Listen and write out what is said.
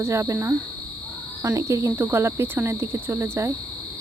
যাবে না। অনেকের কিন্তু গলা পেছনের দিকে চলে যায়।